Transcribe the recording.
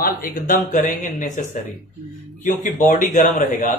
एकदम करेंगे नेसेसरी, क्योंकि बॉडी गर्म रहेगा।